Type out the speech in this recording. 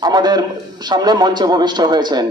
আমাদের সামনে মঞ্চে উপবিষ্ট হয়েছেন।